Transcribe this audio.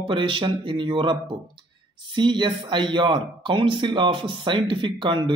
Cooperation in Europe, CSIR, Council of Scientific and